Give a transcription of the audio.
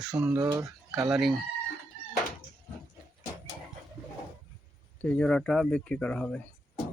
সুন্দর কালারিং। তো এই জোড়াটা বিক্রি করা হবে।